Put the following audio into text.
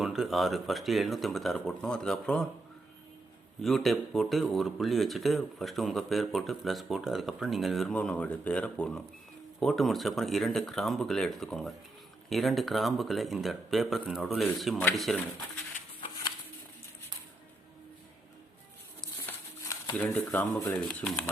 1 6 first 786 போட்டணும். அதுக்கப்புறம் you tape போட்டு ஒரு புள்ளி வச்சுட்டு ஃபஸ்ட்டு உங்கள் பேர் போட்டு ப்ளஸ் போட்டு அதுக்கப்புறம் நீங்கள் விரும்புனவருடைய பேரை போடணும். போட்டு முடிச்சப்பறம் 2 கிராம்புகளை எடுத்துக்கோங்க. 2 கிராம்புகளை இந்த பேப்பருக்கு நடுவில் வச்சு மடிச்சிருங்க. 2 கிராம்புகளை வச்சு.